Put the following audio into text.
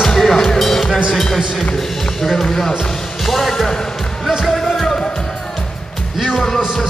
Here, dancing and singing together with us. Correct. Let's go, everybody. You are los.